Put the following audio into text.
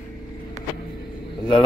Is that